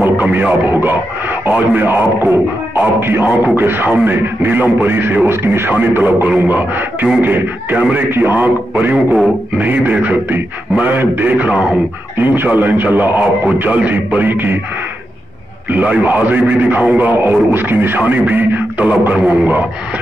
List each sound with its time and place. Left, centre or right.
0.0 s a man's voice: right
5.7 s a man's voice: right
12.2 s a man's voice: right
13.2 s a man's voice: right
15.7 s speech: right